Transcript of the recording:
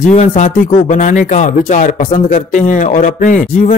जीवन साथी को बनाने का विचार पसंद करते हैं और अपने जीवन।